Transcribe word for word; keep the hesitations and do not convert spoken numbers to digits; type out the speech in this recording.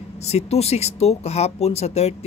Si two six two kahapon sa thirty.